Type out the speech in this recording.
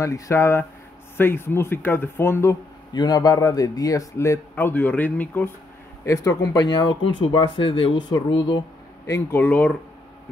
Personalizada, 6 músicas de fondo y una barra de 10 LED audiorítmicos. Esto acompañado con su base de uso rudo en color.